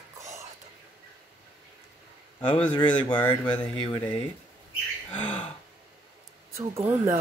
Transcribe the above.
God. I was really worried whether he would eat. It's all gone though.